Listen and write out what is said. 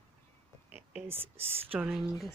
It is stunning.